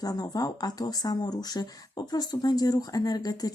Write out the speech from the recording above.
planował, a to samo ruszy. Po prostu będzie ruch energetyczny.